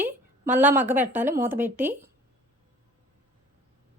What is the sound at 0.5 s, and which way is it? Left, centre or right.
Speech, centre.